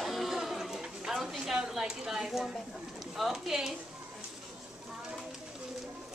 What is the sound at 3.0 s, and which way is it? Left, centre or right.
Speech, centre.